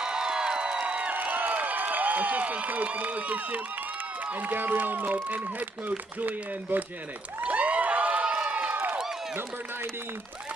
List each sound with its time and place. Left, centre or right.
0.0 s music: centre
1.1 s a sound: right
4.3 s speech: right
7.4 s cheering: right
8.1 s crowd: centre